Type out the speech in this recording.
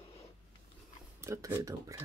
Toto je dobré.